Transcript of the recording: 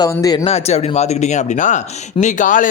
வந்து என்ன ஆச்சு அப்படின்னு பார்த்துக்கிட்டீங்க அப்படின்னா, இன்னைக்கு காலையில்.